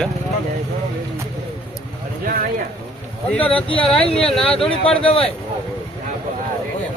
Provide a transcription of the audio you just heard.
15 11 આવી ને ના થોડી પાડ દેવાય.